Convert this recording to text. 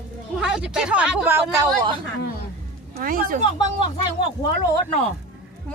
คิดฮอดผู้บ่าวเก่าบ่ ไอ้สุ งวกบางงวกใส่งวกหัวโลดเนาะ